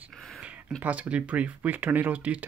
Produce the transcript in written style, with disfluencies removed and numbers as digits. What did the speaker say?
And possibly brief, weak tornadoes.